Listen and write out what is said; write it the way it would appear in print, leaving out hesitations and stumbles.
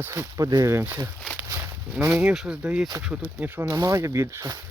Подивимося. Ну, мені щось здається, що тут нічого немає більше.